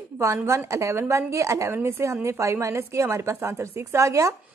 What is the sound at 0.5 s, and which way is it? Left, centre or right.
Speech, right.